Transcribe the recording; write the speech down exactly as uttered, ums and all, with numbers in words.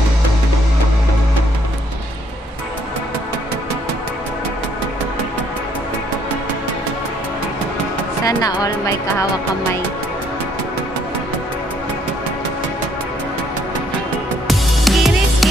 Sana all may kahawak kamay.